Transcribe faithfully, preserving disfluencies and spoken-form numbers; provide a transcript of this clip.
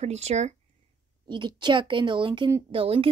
Pretty sure. You could check in the link in the link is.